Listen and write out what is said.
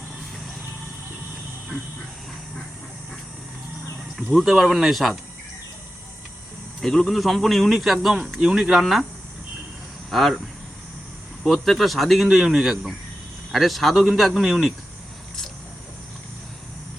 ভুলতে পারবেন না এই স্বাদ। এগুলো কিন্তু সম্পূর্ণ ইউনিক, একদম ইউনিক রান্না। আর প্রত্যেকটা স্বাদই কিন্তু ইউনিক একদম, আর এর স্বাদও কিন্তু একদম ইউনিক।